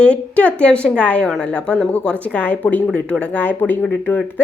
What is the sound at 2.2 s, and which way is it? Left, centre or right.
A woman's voice, left.